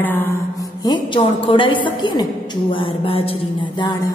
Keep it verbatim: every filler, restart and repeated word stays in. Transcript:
હે, ચણ ખવડાવી શકીએ ને, જુવાર બાજરીના દાણા.